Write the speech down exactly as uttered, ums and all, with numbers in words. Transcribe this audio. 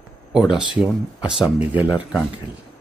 Oración a San Miguel Arcángel.